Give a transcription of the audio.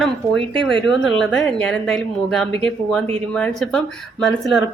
പോയിട്ടേ വരുമെന്നുള്ളത്. ഞാൻ എന്തായാലും മൂകാംബികയിൽ പോകാൻ തീരുമാനിച്ചപ്പം മനസ്സിലുറപ്പിച്ചു.